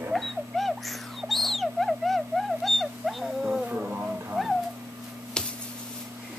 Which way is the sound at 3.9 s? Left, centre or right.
Right.